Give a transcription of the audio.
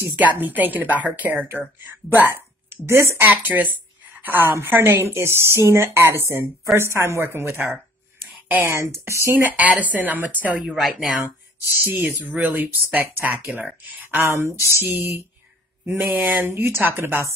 She's got me thinking about her character. But this actress, her name is Sheena Addison. First time working with her. And Sheena Addison, I'm going to tell you right now, she is really spectacular. Man, you talking about